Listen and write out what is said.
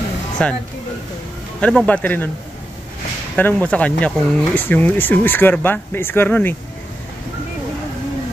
Saan? Ano bang battery nun? Tanong mo sa kanya kung yung square ba? May square nun eh.